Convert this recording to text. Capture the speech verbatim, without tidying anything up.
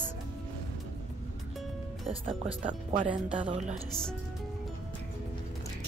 Esta cuesta cuarenta dólares.